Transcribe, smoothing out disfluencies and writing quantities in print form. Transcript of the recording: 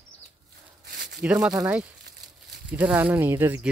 इधर मत आना, इधर आना नहीं, इधर।